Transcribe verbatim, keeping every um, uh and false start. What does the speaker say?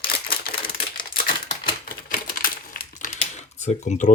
Це контроль.